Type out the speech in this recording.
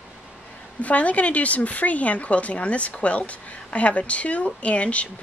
I'm finally going to do some freehand quilting on this quilt. I have a 2-inch